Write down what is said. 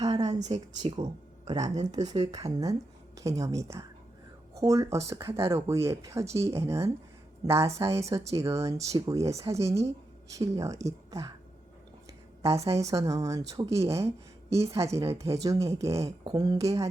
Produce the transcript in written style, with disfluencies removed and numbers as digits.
파란색 지구라는 뜻을 갖는 개념이다. Whole Earth Catalogue의 표지에는 나사에서 찍은 지구의 사진이 실려 있다. 나사에서는 초기에 이 사진을 대중에게 공개하지